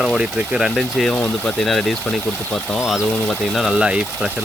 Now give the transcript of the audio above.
ஓடிட்டுருக்கு. 2 இன்ச்சையும் வந்து பார்த்தீங்கன்னா ரெடியூஸ் பண்ணி கொடுத்து பார்த்தோம். அதுவும் பார்த்தீங்கன்னா நல்லா ஹை ப்ரெஷர்.